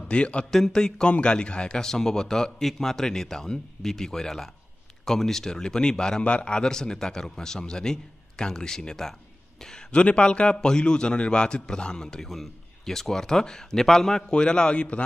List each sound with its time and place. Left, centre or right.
0.1 s speech: left
0.5 s a man's voice: centre